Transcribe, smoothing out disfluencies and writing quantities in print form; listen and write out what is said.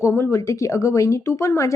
कोमल बोलते की अगं वहिनी, तू पण माझ्या